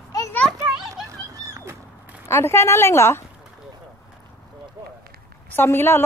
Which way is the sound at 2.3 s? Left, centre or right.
Left.